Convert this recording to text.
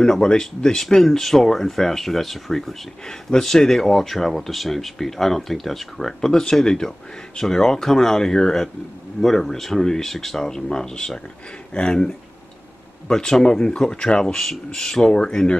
No, well, they spin slower and faster. That's the frequency. Let's say they all travel at the same speed. I don't think that's correct, but let's say they do. So they're all coming out of here at whatever it is, 186,000 miles a second. But some of them travel slower in their